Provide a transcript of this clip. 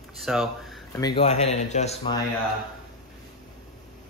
So let me go ahead and adjust my